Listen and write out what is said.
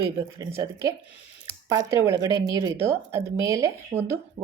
ಇರಬೇಕು ಫ್ರೆಂಡ್ಸ್. ಅದಕ್ಕೆ ಪಾತ್ರೆ ಒಳಗಡೆ ನೀರು ಇದು, ಅದ ಮೇಲೆ ಒಂದು.